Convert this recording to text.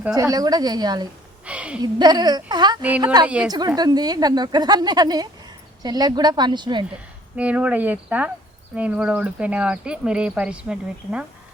చెల్లె కూడా చేయాలి. ఇద్దరు నేను కూడా చేస్తా. తప్పించుకుంటుంది నన్ను ఒక్కదాన్నే అని. చెల్లెకి కూడా పనిష్మెంట్. నేను కూడా చేస్తా. నేను కూడా ఓడిపోయినా కాబట్టి మీరు ఏ పనిష్మెంట్ పెట్టినా.